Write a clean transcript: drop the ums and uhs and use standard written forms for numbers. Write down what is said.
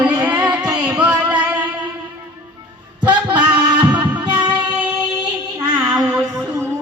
แลใจบ่ได้ เทิงบาปใหญ่หนาวสู